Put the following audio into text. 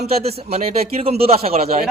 চাইতেছে, মানে এটা কিরকম দুধ আশা করা যায়?